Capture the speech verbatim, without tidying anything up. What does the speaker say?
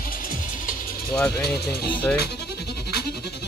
Do I have anything to say?